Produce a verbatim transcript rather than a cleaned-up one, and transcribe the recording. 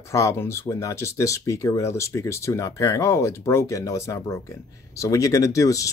Problems with not just this speaker, with other speakers too, not pairing. Oh, it's broken. No, it's not broken. So what you're gonna do is just